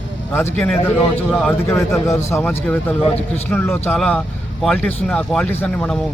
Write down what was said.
రాజకీయ నేతలు కావచ్చు, ఆర్థికవేత్తలు కావచ్చు, సామాజికవేత్తలు కావచ్చు, కృష్ణుడిలో చాలా క్వాలిటీస్ ఉన్నాయి. ఆ క్వాలిటీస్ అన్ని మనము